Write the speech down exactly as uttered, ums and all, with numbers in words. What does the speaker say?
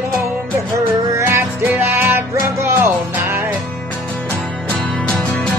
Home to her, I'd stay out drunk all night.